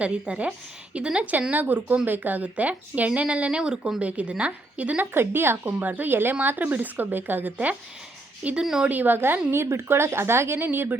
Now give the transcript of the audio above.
ಕರೀತಾರೆ. ಇದನ್ನು ಚೆನ್ನಾಗಿ ಹುರ್ಕೊಬೇಕಾಗುತ್ತೆ. ಎಣ್ಣೆನಲ್ಲೇ ಹುರ್ಕೊಬೇಕು ಇದನ್ನು. ಕಡ್ಡಿ ಹಾಕೊಬಾರ್ದು, ಎಲೆ ಮಾತ್ರ ಬಿಡಿಸ್ಕೋಬೇಕಾಗುತ್ತೆ. ಇದನ್ನ ನೋಡಿ ಇವಾಗ ನೀರು ಬಿಟ್ಕೊಳ್ಳೋಕೆ ಅದಾಗೇ ನೀರು.